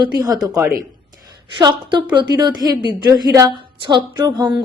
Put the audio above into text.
প্রতিহত করে। শক্ত প্রতিরোধে বিদ্রোহীরা ছত্রভঙ্গ।